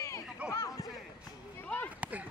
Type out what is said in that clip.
Punto para Monse.